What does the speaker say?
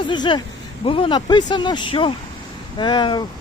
Вже було написано, що